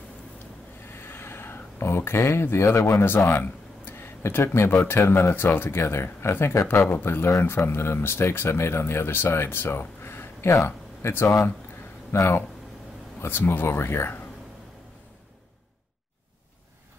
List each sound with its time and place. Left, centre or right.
0.9 s a sound: left
4.6 s speech: left
13.5 s speech: left